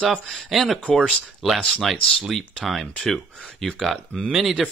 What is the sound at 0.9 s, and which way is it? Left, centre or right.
Speech, centre.